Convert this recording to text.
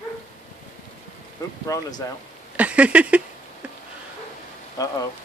Oop, Rona's out. Uh-oh.